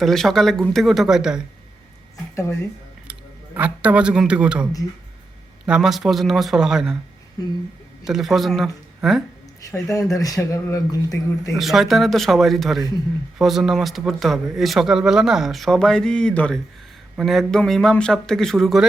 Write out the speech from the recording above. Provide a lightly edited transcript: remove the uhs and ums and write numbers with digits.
তাহলে সকালে ঘুম থেকে ওঠো কয়টায়? 8টা বাজে। 8টা বাজে ঘুম থেকে ওঠো? জি। নামাজ ফজর নামাজ পড়া হয় না? তাহলে ফজর না, হ্যাঁ, শয়তানে ধরে সকালবেলা ঘুম থেকে উঠতে গেলে। শয়তানে তো সবারই ধরে, ফজর নামাজ তো পড়তে হবে। এই সকালবেলা না সবারই ধরে, মানে একদম ইমাম সাহেব থেকে শুরু করে।